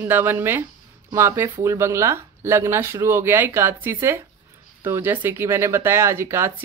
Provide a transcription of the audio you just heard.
वृंदावन में वहाँ पे फूल बंगला लगना शुरू हो गया एकादशी से। तो जैसे कि मैंने बताया आज एकादशी।